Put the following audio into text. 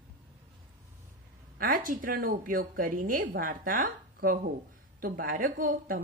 આ ચિત્રનો ઉપયોગ કરીને વાર્તા કહો. તો બાળકો,